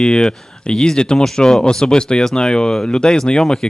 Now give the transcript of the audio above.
Їздять, тому що особисто я знаю людей, знайомих,